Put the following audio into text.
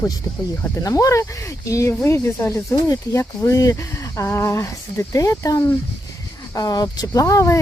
Хочете поїхати на море, і ви візуалізуєте, як ви сидите там, чи плаваєте.